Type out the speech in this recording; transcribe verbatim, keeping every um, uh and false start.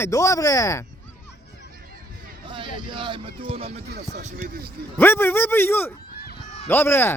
Добре! Ай-яй-яй, Медуна, Медуна, Саша, вийди зліва. Вибий, вибий, Ю! Добре!